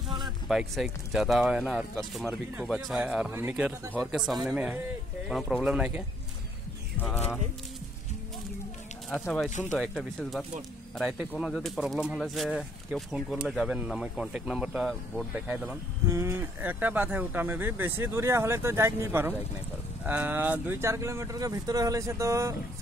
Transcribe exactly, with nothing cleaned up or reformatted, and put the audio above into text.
Bike साइक ज़्यादा है ना और कस्टमर भी खूब अच्छा है और हमनी के घर के सामने में है, कोनो प्रॉब्लम नहीं के। अच्छा भाई सुन तो একটা বিশেষ বাত, রাইতে কোনো যদি প্রবলেম হলে সে কেউ ফোন করলে যাবেন না, আমি কন্ট্যাক্ট নাম্বারটা বোর্ড দেখাই দিলাম। একটা बात है, ওটা में भी বেশি দূরিয়া হলে তো যাইক नहीं পারো, যাইক नहीं পারো, দুই চার কিলোমিটার के ভিতরে হলে সে তো।